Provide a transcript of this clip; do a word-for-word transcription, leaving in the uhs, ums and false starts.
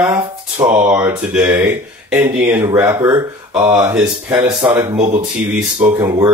Raftaar today, Indian rapper. Uh, his Panasonic Mobile T V spoken word.